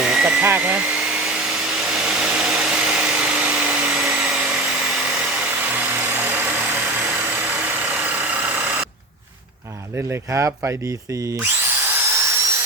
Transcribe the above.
กระชากนะ เล่นเลยครับ ไฟ DC.